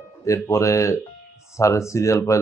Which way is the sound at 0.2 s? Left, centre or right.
Left.